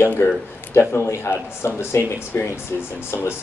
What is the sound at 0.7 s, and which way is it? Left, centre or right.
Speech, left.